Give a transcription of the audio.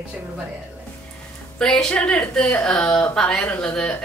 പ്രേക്ഷകരോട് പറയാനുള്ളത്? പ്രേക്ഷകരുടെ അടുത്ത് പറയാനുള്ളത്.